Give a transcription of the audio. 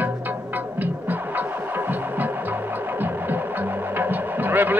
In